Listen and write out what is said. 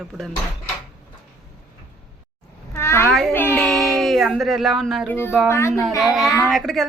ఇప్పుడు హాయ్ అండి, అందరు ఎలా ఉన్నారు? బాగున్నారా? మనం ఎక్కడికి?